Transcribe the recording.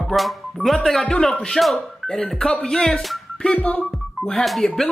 Bro. But one thing I do know for sure, that in a couple years, people will have the ability.